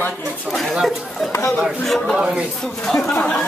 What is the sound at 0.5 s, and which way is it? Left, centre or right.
Speech, centre.